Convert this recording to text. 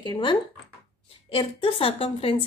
Second one, earth circumference.